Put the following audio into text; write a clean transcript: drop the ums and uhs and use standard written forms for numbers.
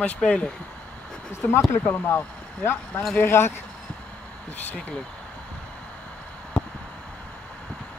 Maar spelen. Het is te makkelijk allemaal. Ja, bijna weer raak. Het is verschrikkelijk.